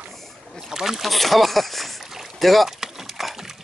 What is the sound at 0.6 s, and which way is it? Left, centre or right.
Boat, centre.